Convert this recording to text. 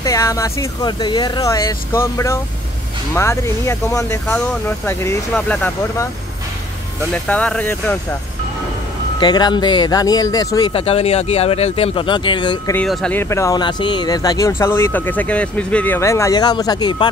Amasijos de hierro, escombro. Madre mía, cómo han dejado nuestra queridísima plataforma donde estaba Roger Cronsa. Qué grande Daniel de Suiza, que ha venido aquí a ver el templo. No ha querido salir, pero aún así, desde aquí un saludito, que sé que ves mis vídeos. Venga, llegamos aquí.